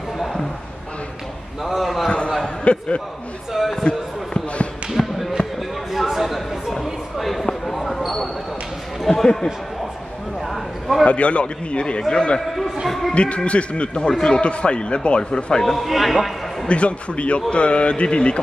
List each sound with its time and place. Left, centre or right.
1.6 s a sound: centre
2.0 s a sound: left
3.5 s speech: centre
5.0 s basketball bounce: left
5.9 s a sound: centre
7.6 s basketball bounce: centre
9.0 s speech: centre
10.5 s a sound: centre
11.1 s a man's voice: left
12.8 s a man's voice: centre
13.1 s a man's voice: left
15.6 s a man's voice: centre
16.6 s a man's voice: left